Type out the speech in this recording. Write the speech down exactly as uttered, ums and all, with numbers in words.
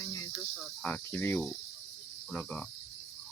ผ้าขี้ริ้ว แล้วก็